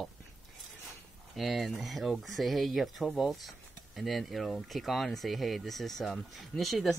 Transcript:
And it'll say, hey, you have 12 volts, and then it'll kick on and say, hey, this is initially it doesn't.